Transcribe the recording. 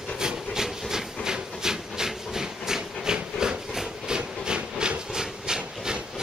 (no speech)